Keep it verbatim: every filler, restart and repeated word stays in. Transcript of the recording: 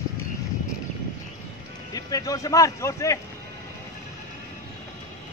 Hip पे जोर से मार, जोर से।